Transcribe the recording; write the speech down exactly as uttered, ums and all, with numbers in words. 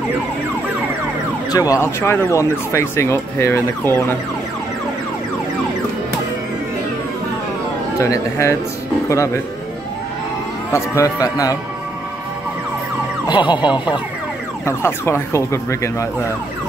Do you know what? I'll try the one that's facing up here in the corner. Don't hit the heads. Could have it. That's perfect now. Oh, now that's what I call good rigging right there.